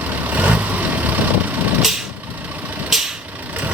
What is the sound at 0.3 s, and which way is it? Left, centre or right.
Vehicle, right.